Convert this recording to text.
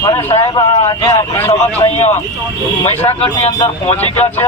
અને સાહેબ, આજે આપણી સમક્ષ અહીંયા મહીસાગરની અંદર પહોંચી ગયા છે.